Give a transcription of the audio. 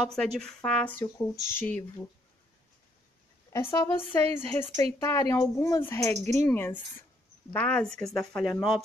É de fácil cultivo. É só vocês respeitarem algumas regrinhas básicas da Phalaenopsis.